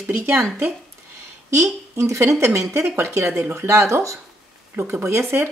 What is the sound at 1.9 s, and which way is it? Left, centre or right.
Speech, right.